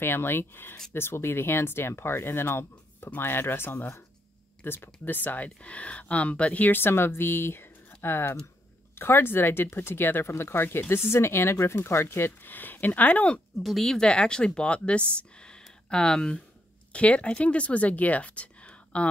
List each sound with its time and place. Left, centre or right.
0.0 s speech: left
13.6 s speech: centre